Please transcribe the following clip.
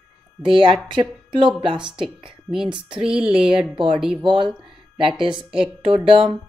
They are triploblastic, means three-layered body wall, that is ectoderm,